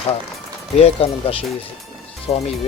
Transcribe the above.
Vivekananda Shri Swami.